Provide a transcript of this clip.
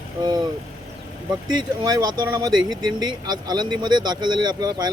भक्तिमय वातावरणामध्ये ही दिंडी आज आळंदीमध्ये दाखल झालेली आपल्याला पाहायला.